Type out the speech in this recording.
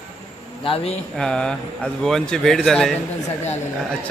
गावी. आज बुवांची भेट झाली. रक्षाबंधनसाठी आलेलो. अच्छा.